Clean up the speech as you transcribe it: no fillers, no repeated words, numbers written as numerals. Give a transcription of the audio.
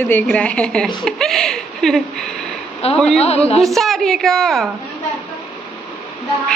देख रहा है। और ये गुस्सा आ रही है क्या?